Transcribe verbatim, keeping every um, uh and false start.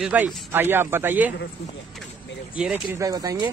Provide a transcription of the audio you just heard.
क्रिश भाई आइए आप बताइए, ये रहे क्रिश भाई बताएंगे।